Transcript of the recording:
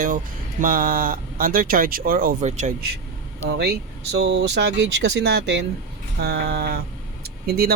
Ma undercharge or overcharge. Okay? So sa gauge kasi natin, hindi na.